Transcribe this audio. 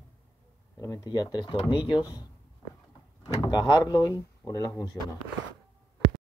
Solamente ya tres tornillos, encajarlo y ponerlo a funcionar.